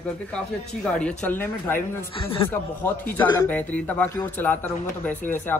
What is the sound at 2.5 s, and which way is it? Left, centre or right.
Speech, centre.